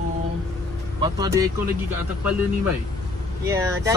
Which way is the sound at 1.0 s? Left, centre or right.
Centre.